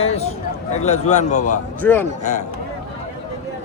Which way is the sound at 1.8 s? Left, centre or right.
Centre.